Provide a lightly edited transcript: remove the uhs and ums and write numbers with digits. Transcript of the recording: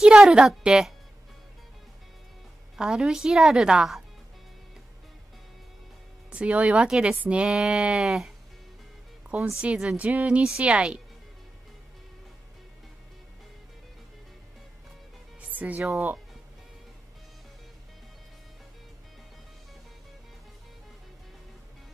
ヒラルだって。アルヒラルだ。強いわけですね。今シーズン12試合出場。